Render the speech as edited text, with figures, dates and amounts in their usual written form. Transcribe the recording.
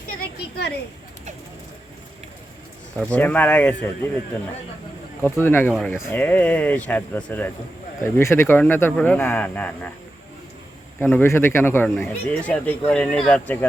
কি করে? তারপরে? সে মারা গেছে, জীবিত না। কতদিন আগে মারা গেছে? এই 7 বছর আগে। তাই বিয়ে শাদী করেন না তারপরে? না না না। কেন বিয়ে শাদী কেন করেন নাই? বিয়ে শাদী করেনি, বাচ্চা।